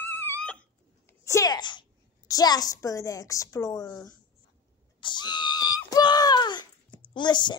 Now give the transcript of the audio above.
Yeah, Jasper the Explorer. Listen.